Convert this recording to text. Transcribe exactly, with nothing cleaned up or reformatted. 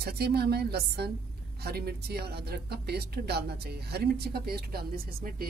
छचे में हमें लहसुन, हरी मिर्ची और अदरक का पेस्ट डालना चाहिए। हरी मिर्ची का पेस्ट डालने से इसमें टेस्ट।